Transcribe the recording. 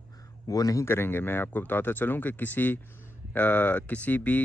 वो नहीं करेंगे। मैं आपको बताता चलूँ कि किसी भी।